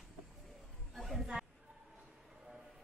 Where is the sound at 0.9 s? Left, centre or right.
Centre.